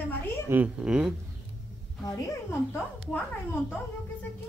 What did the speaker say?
María. María hay un montón, Juana hay un montón, yo qué sé quién.